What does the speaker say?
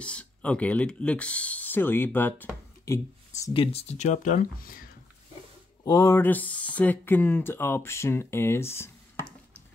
Okay, it looks silly, but it gets the job done. Or the second option is